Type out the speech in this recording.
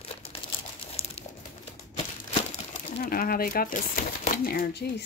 I don't know how they got this in there. Jeez.